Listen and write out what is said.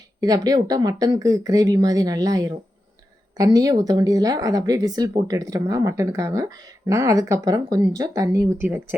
இது அப்படியே விட்டால் மட்டனுக்கு கிரேவி மாதிரி நல்லா ஆயிரும். தண்ணியே ஊற்ற வேண்டியதில்லை. அதை அப்படியே விசில் போட்டு எடுத்துட்டோம்னா மட்டனுக்காக. நான் அதுக்கப்புறம் கொஞ்சம் தண்ணி ஊற்றி வச்சேன்.